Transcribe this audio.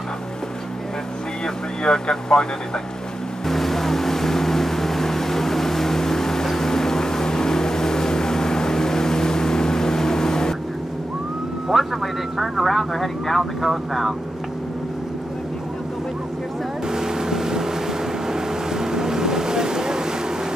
And see if we can find anything. Fortunately, they turned around. They're heading down the coast now.